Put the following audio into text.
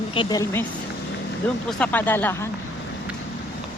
Kay Delmes. Doon po sa padalahan.